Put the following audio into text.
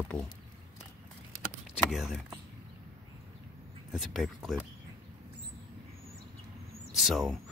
Together. That's a paper clip. So.